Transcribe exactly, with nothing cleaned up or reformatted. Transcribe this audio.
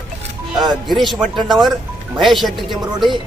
ಆ, ಗಿರೀಶ್ ಮಟ್ಟಣ್ಣವರ್, ಮಹೇಶ್ ಶೆಟ್ಟಿ ತಿಮರೋಡಿ.